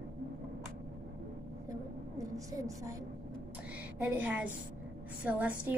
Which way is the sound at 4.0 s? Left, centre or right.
Centre.